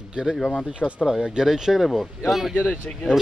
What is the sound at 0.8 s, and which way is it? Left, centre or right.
Speech, left.